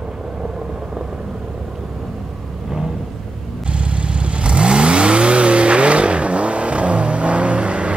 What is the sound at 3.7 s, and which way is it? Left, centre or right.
Vehicle, right.